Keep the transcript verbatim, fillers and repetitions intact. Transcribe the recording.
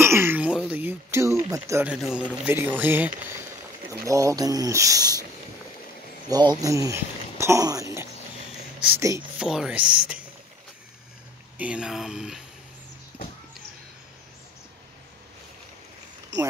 World of YouTube. I thought I'd do a little video here. The Walden's Walden Pond State Forest. And um, where